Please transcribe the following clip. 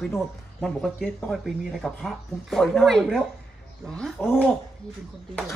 พี่โนดมันบอกว่าเจ๊ต้อยไปมีอะไรกับพระผมต่อยหน้ามันไปแล้ว เหรอ โอ้ พี่เป็นคนดี.